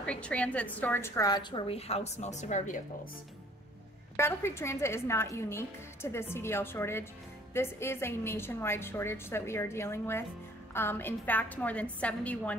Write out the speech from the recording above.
Creek Transit storage garage where we house most of our vehicles. Battle Creek Transit is not unique to this CDL shortage. This is a nationwide shortage that we are dealing with. In fact, more than 71